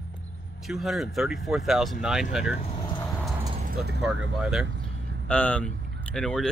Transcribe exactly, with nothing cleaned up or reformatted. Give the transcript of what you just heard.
two hundred thirty-four thousand nine hundred. Let the car go by there. Um, and we're